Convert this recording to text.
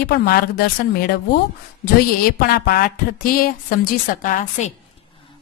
પણ માર્ગદર્શન મેળવવું જોઈએ, એ પણ આ પાઠથી સમજી શકાશે.